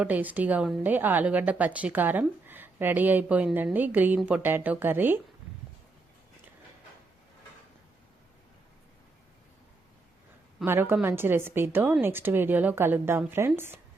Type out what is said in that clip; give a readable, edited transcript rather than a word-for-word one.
టేస్టీగా ఉండే ఆలుగడ్డ పచ్చికారం రెడీ అయిపోయిందండి. Green potato curry. మరొక మంచి రెసిపీతో నెక్స్ట్ వీడియోలో కలుద్దాం ఫ్రెండ్స్.